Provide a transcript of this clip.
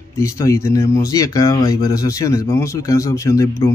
Listo, ahí tenemos, y acá hay varias opciones. Vamos a ubicar esta opción de